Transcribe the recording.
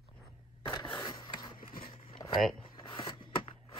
All right.